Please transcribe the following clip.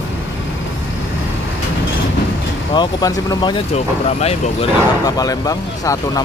Okupansi penumpangnya cukup ramai. Bogor Jakarta Palembang 165.